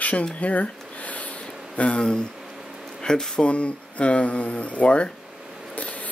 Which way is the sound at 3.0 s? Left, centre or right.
Centre.